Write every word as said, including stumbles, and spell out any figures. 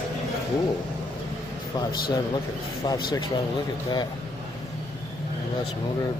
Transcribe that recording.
Cool. Five seven. Look at five six rather. Look at that. L S motor.